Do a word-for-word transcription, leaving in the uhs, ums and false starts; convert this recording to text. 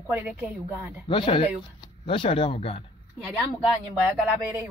Mukolereko e Uganda. Lwaki yali- Naye nga Lwaki yali amugaana? Yali amuganye mbu ayagala abeere.